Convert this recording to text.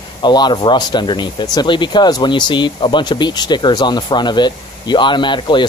a lot of rust underneath it, simply because when you see a bunch of beach stickers on the front of it, you automatically